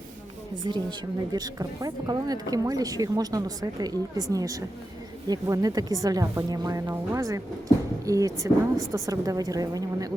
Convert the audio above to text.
З Грінчем набір шкарпеток, але вони такі милі, що їх можна носити і пізніше. Якби не такі заляпані, я маю на увазі. І ціна 149 гривень. Вони у